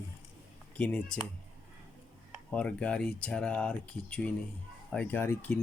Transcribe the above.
কিনেছে। ওর গাড়ি ছাড়া আর কিছুই নেই। ওই গাড়ি কিনে।